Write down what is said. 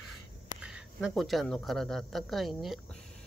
なこちゃんの体あったかいね。